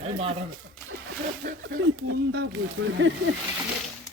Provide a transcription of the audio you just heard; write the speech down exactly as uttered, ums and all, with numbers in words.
ഉണ്ടാ പോയി.